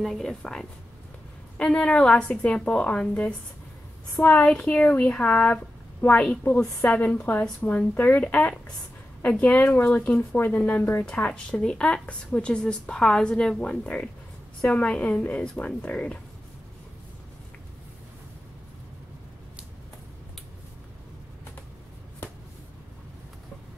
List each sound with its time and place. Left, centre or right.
0.0 s speech: centre
4.5 s speech: centre
11.1 s speech: centre